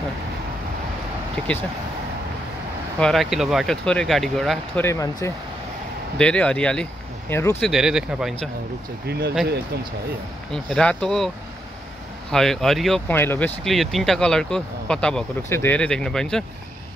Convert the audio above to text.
ठिकै छ। फराकिलो बाटो, थोरै गाडी घोडा, थोरै मान्छे, धेरै हरियाली। यहाँ रुख चाहिँ धेरै देख्न पाइन्छ। रुख चाहिँ ग्रिनरी चाहिँ एकदम छ है। रातो, हरियो, पहेँलो, बेसिकली यो तिनवटा कलरको पत्ता भएको रुख चाहिँ धेरै देख्न पाइन्छ।